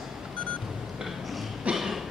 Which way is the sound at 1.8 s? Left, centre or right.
Centre.